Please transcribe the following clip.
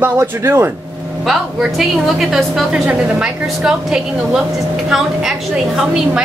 About what you're doing. Well, we're taking a look at those filters under the microscope, taking a look to count actually how many